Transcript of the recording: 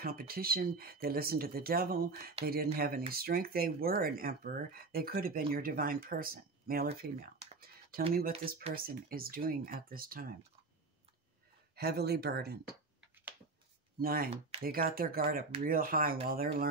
Competition. They listened to the devil. They didn't have any strength. They were an emperor. They could have been your divine person, male or female. Tell me what this person is doing at this time. Heavily burdened. 9. They got their guard up real high while they're learning.